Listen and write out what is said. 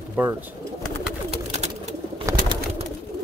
Birds.